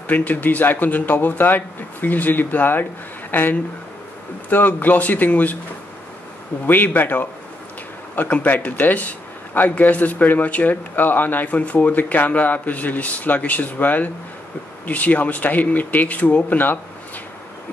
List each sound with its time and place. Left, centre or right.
0.0 s speech: left
6.6 s speech: left